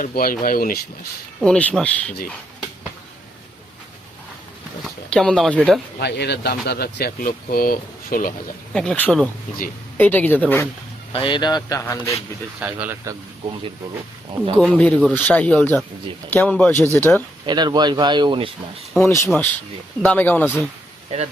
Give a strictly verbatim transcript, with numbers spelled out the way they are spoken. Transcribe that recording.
বয়স ভাই উনিশ মাস। উনিশ মাস। জি। আচ্ছা। কেমন দাম আসবে এটা? ভাই, এটার দাম দাঁড় রাখছে এক লক্ষ ষোলো হাজার। এক লাখ ষোলো। জি। এইটা কি জাতের বলেন? ভাই, এটা একটা হান্ড্রেড বিটের সাহিওয়াল, একটা গম্ভীর গরু। গম্ভীর গরু, শাহিওয়াল জাত। জি ভাই। কেমন বয়স হয়েছে এটার? এটার বয়স ভাই উনিশ মাস। উনিশ মাস। জি। দামে কেমন আছে? এটা?